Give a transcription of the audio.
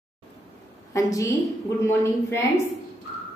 हाँ जी, good morning friends.